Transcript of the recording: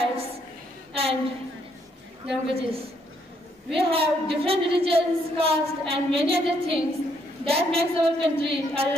Rights and languages. We have different religions, caste, and many other things that makes our country a